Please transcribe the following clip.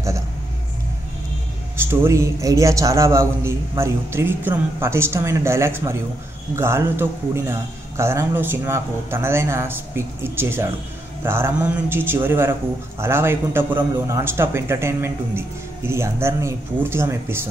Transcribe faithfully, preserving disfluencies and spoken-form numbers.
కథ. Story idea చాలా బాగుంది మరియు త్రివిక్రమ్ పటిష్టమైన డైలాగ్స్ మరియు గాలులతో కూడిన కథనంలో సినిమాకు తనదైన స్పిన్ ఇచ్చేశాడు. ప్రారంభం నుంచి చివరి వరకు అల వైకుంఠపురంలో non stop entertainment ఉంది. ఇది అందరినీ పూర్తిగా మెప్పిస్తుంది.